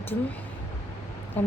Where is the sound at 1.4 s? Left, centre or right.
Centre.